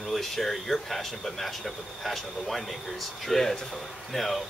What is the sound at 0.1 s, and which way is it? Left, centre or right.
Speech, centre.